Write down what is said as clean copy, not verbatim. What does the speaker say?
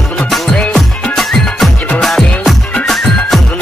குங்குமப்பூவே, கொஞ்சம் புறாவே.